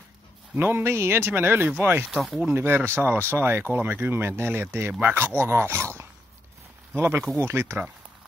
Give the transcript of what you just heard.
No niin, ensimmäinen öljyvaihto Universal Sae 34 T 0,6 litraa.